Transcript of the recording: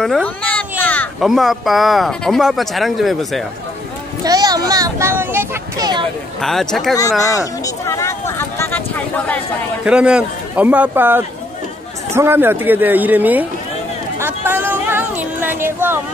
엄마 아빠. 엄마 아빠. 엄마 아빠 자랑 좀 해보세요. 저희 엄마 아빠는 착해요. 아, 착하구나. 엄마가 요리 잘하고 아빠가 잘 놀아줘요. 그러면 엄마 아빠 성함이 어떻게 돼요? 이름이? 아빠는 황인만이고.